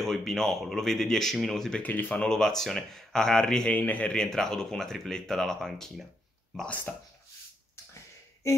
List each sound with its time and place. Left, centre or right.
0.0 s speech: centre
1.8 s speech: left
2.2 s speech: centre
3.7 s speech: left; by 6.0 s centre